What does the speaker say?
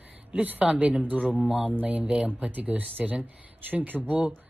Lütfen benim durumumu anlayın ve empati gösterin. Çünkü bu